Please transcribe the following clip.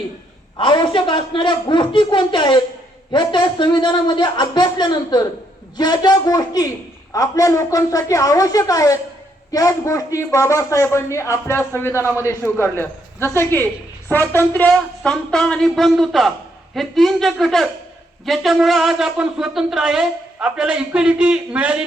आवश्यक असणाऱ्या गोष्टी कोणत्या आहेत, ह्या त्या संविधानामध्ये अभ्यासल्यानंतर ज्या ज्या गोष्टी आपल्या लोकांसाठी आवश्यक आहेत, त्याच गोष्टी बाबासाहेबांनी आपल्या संविधानामध्ये स्वीकारल्या. जसं की स्वातंत्र्य, समता आणि बंधुता हे तीन जे घटक ज्याच्यामुळे आज आपण स्वतंत्र आहे, आपल्याला इक्वलिटी मिळाली.